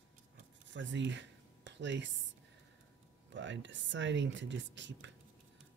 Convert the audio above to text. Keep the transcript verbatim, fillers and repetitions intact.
A fuzzy place, but I'm deciding to just keep.